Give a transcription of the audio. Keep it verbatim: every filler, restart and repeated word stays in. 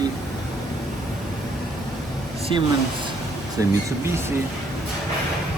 Siemens, це Mitsubishi.